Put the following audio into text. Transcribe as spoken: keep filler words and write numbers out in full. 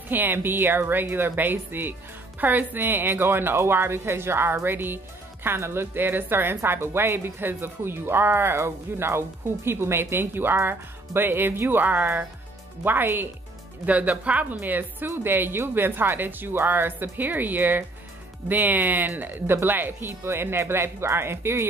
Can't be a regular basic person and go in the O R because you're already kind of looked at a certain type of way because of who you are, or, you know, who people may think you are. But if you are white, the, the problem is too that you've been taught that you are superior than the black people and that black people are inferior.